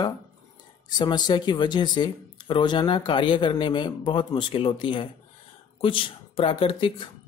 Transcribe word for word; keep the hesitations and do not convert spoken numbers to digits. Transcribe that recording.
समस्या की वजह से रोज़ाना कार्य करने में बहुत मुश्किल होती है। कुछ प्राकृतिक।